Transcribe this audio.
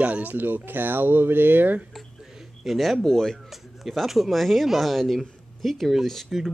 Got this little cow over there. And that boy, if I put my hand behind him, he can really scoot.